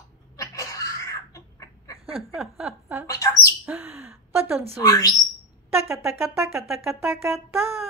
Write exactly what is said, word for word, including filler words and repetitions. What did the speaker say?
Потанцуем. Така-така-така-така-така-та.